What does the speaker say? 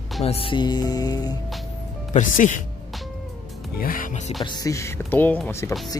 Masih bersih. Ya, masih bersih, betul, masih bersih.